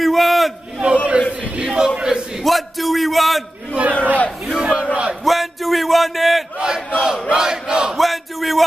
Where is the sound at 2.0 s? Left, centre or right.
Centre.